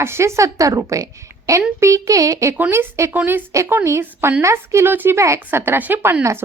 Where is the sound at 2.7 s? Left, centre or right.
Right.